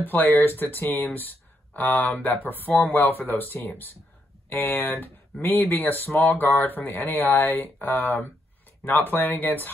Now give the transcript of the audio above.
Players to teams that perform well for those teams. And me being a small guard from the NAIA, not playing against